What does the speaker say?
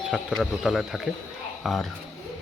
ছাত্ররা দোতলায় থাকে। আর